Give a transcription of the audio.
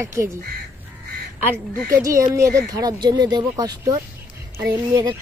KG আর 2 KG এমনি এদের ধরার জন্য দেবো কষ্ট, আর এমনি এদের।